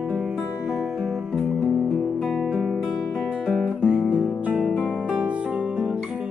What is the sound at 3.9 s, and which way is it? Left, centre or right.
Guitar, right.